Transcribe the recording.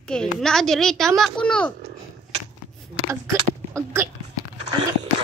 Okay, naa diri tama ko no. Agay, agay, agay.